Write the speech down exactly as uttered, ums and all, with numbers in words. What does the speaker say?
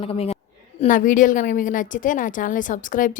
కనుక మీకు నా వీడియోలు కనుక మీకు నచ్చితే నా ఛానల్ని సబ్స్క్రైబ్.